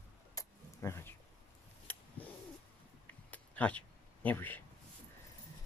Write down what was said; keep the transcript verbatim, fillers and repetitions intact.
No chodź. Chodź, nie bój się.